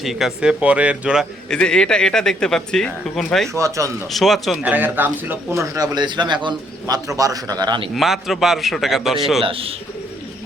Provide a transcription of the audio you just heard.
ঠিক আছে, পরের জোড়া এই যে এটা এটা দেখতে পাচ্ছি খোকন ভাই, সোয়া চন্দন। সোয়া চন্দন। এর আগের দাম ছিল 1500 টাকা বলে দিয়েছিলাম, এখন মাত্র 1200 টাকা রানিং। মাত্র 1200 টাকা দর্শক। ক্লাস।